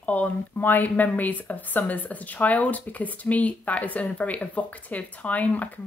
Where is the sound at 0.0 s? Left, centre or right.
Left.